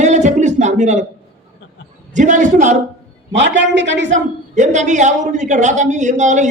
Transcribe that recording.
చెక్కులు ఇస్తున్నారు, మీరు వాళ్ళకు జీతాలు ఇస్తున్నారు. మాట్లాడండి కనీసం, ఏం తమ్మి యా ఊరు ఇక్కడ రా తమ్మి, ఏం కావాలో.